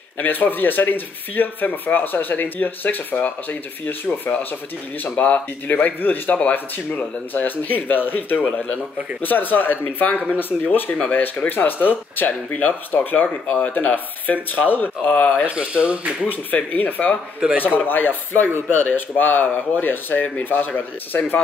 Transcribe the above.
Jamen, jeg tror, fordi jeg satte en til 4.45, og så har jeg sat en til 4.46, og så en til 4.47, og så fordi de ligesom bare, de løber ikke videre, de stopper bare efter 10 minutter eller andet, så jeg er sådan helt været helt døv eller et eller andet. Okay. Men så er det så, at min far kom ind og sådan lige rusker i mig, hvad, skal du ikke snart afsted? Tager lige mobilen op, står klokken, og den er 5.30, og jeg skulle afsted med bussen 5.41, og så var det bare, at jeg fløj ud i badet, og jeg skulle bare være hurtig, og så sagde min far så godt, så sagde min far.